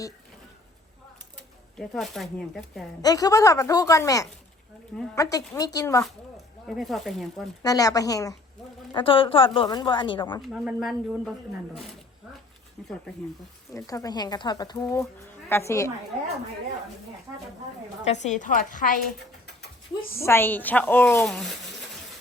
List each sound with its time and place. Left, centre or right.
1.8 s speech: centre
3.0 s speech: centre
6.1 s speech: centre
7.6 s a woman's voice: centre
10.4 s speech: centre
13.7 s speech: centre
18.0 s a woman's voice: left
20.2 s speech: centre